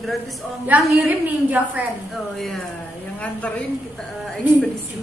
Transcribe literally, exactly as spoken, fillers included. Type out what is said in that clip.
Gratis ongkir. Yang ngirim Ninja Van. Oh ya, yang nganterin kita uh, ekspedisi.